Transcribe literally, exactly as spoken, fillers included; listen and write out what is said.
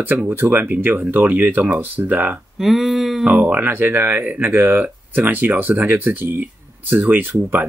政府出版品就很多李瑞忠老师的啊。嗯。哦，那现在那个郑安熙老师他就自己自费出版。